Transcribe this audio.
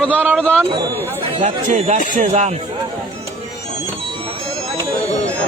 যান, আরো যান। যাচ্ছে যাচ্ছে, যান।